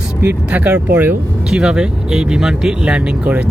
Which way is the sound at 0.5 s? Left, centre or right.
Right.